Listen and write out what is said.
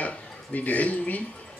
من علم.